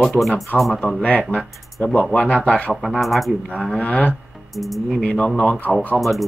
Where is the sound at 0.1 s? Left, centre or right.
Centre.